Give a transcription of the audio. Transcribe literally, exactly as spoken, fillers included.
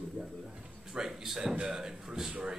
Right, you said uh, in Proust's story.